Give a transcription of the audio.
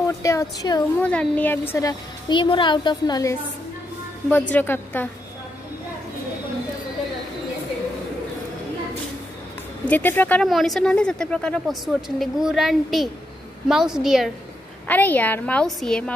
ଗୋଟେ ଅଛି ଆଉ ମୁଁ ଜାଣିନି ୟା ବିଷୟରେ, ଇଏ ମୋର out of knowledge. ବଜ୍ରକାପ୍ତା। ଯେତେ ପ୍ରକାର ମଣିଷ ନାହାନ୍ତି, ସେତେ ପ୍ରକାର ପଶୁ ଅଛନ୍ତି। ଗୁରାଣ୍ଟି, ମାଉସ୍ ଡିଅର୍। ଆରେ ୟାର, ମାଉସ୍ ଇଏ।